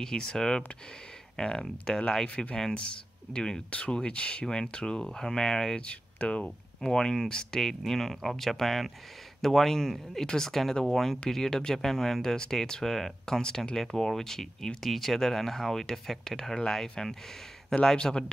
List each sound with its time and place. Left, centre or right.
0.0 s speech: centre
5.0 s speech: centre
5.8 s speech: left
6.8 s speech: centre
17.9 s speech: left